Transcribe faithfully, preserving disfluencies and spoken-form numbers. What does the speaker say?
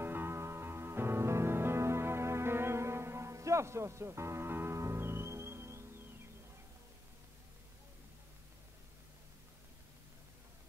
Все, все, все.